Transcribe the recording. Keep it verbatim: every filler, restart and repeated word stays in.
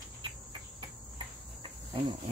Ano?